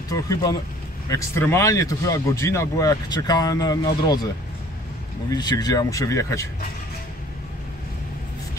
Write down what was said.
To chyba ekstremalnie, to chyba godzina była, jak czekałem na drodze. Bo widzicie, gdzie ja muszę wjechać. W